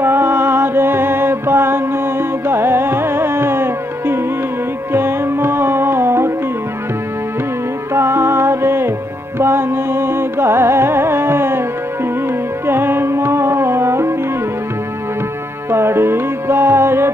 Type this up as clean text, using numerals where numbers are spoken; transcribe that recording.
तारे बन गए के मोती, तारे बन गए के मोती, पड़ गए।